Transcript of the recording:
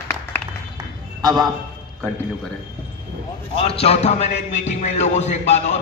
अब आप कंटिन्यू करें। और चौथा, मैंने एक मीटिंग में इन लोगों से एक बात और।